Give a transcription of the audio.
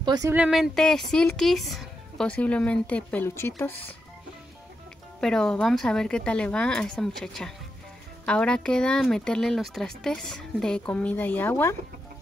Posiblemente silkies, posiblemente peluchitos. Pero vamos a ver qué tal le va a esta muchacha. Ahora queda meterle los trastes de comida y agua.